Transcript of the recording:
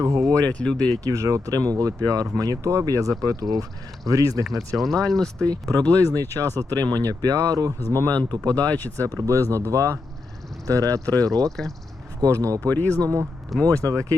Говорять люди, які вже отримували піар в Манітобі, я запитував в різних національностей. Приблизний час отримання піару з моменту подачі — це приблизно 2-3 роки. В кожного по-різному. Тому ось на такий